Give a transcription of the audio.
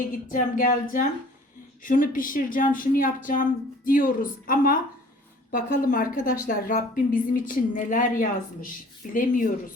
Gideceğim, geleceğim. Şunu pişireceğim, şunu yapacağım diyoruz ama bakalım arkadaşlar, Rabbim bizim için neler yazmış bilemiyoruz.